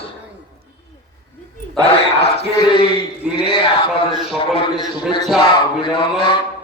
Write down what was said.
তাই আজকের এই দিনে আপনাদের সকলকে শুভেচ্ছা, অভিনন্দন।